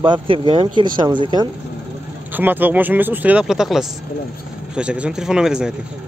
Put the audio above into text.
Barterga ham kelishamiz ekan. Qimmatroq mashina bo'lsa, ustiga доплата qilasiz. Qilamiz. Xo'sh, akajon, telefon nomeringizni ayting.